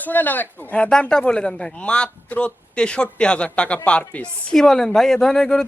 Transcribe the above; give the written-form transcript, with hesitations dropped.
শুনে নাও একটু। হ্যাঁ, দামটা বলে দেন ভাই। মাত্র 63,000 টাকা পার পিস। কি বলেন ভাই, এ ধরনের গরু?